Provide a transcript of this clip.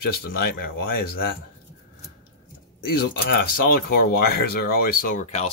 Just a nightmare. Why is that? These Solidcore wires are always so recalcitrant.